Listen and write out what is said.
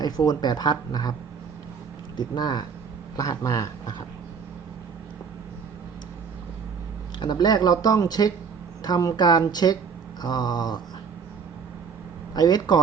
iPhone 8 Plus นะครับ ติดหน้ารหัสมานะครับ อันดับแรกเราต้องเช็คทำการเช็คiOS ก่อน